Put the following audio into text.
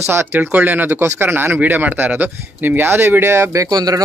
ಸಹ ತಿಳ್ಕೊಳ್ಳಿ ಅನ್ನೋದಕ್ಕೋಸ್ಕರ ನಾನು ವೀಡಿಯೋ ಮಾಡ್ತಾ ಇರೋದು. ನಿಮ್ಗೆ ಯಾವುದೇ ವಿಡಿಯೋ ಬೇಕು ಅಂದ್ರೂ.